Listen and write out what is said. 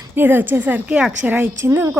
ఇది వచ్చేసరికి అక్షర ఇచ్చింది. ఇంకో.